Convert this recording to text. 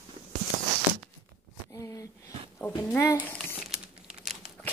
And open this.